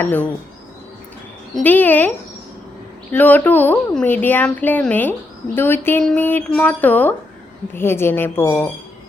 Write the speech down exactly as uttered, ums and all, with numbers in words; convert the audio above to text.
আলু দিয়ে low to medium ফ্লেমে দুই তিন মিনিট মতো ভেজে নেব।